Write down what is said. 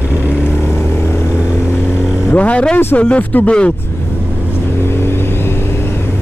Wil hij racen, Live to Build?